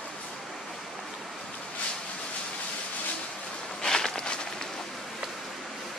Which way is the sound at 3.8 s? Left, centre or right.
Centre.